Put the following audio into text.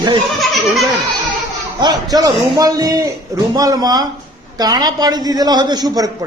એવું થાય ને? હા, ચલો, રૂમાલમાં કાણા પાડી દીધેલા હોય તો શું ફરક પડે?